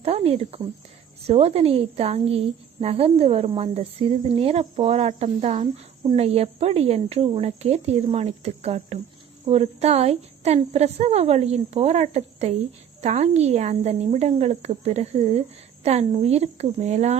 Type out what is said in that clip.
தான் இருக்கும். சோதனையை தாங்கி நகர்ந்து வரும் அந்த சிறிது நேர போராட்டம்தான் உன்னை எப்படி என்று உனக்கே தீர்மானித்து காட்டும். ஒரு தாய் தன் பிரசவ வலியின் போராட்டத்தை தாங்கிய அந்த நிமிடங்களுக்கு பிறகு தன் உயிருக்கு மேலான.